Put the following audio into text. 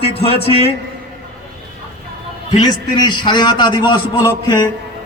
হয়েছি ফিলিস্তিনি স্বাধীনতা দিবস উপলক্ষে।